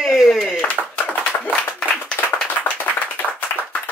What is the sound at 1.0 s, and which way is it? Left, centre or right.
Clapping, left.